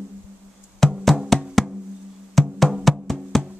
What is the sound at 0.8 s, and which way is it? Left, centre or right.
Music, centre.